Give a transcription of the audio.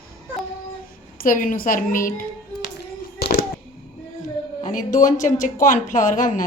चवीनुसार मीठ आणि 2 चमचे कॉर्नफ्लॉवर घालणार.